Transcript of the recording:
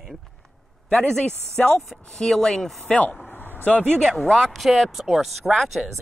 That is a self-healing film. So if you get rock chips or scratches